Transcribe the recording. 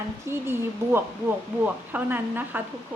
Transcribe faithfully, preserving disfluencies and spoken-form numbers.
ที่ดีบวกบวกบวกเท่านั้นนะคะทุกคน